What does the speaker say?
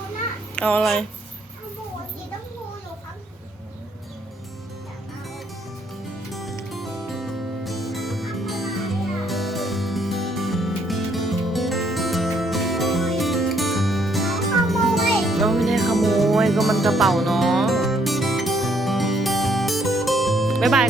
เอาอะไร เอาหมูสีชมพูอยู่ข้าง อยากเอา ทำอะไรอ่ะ ขโมย น้องไม่ได้ขโมยก็มันกระเป๋าน้อง บ๊ายบาย。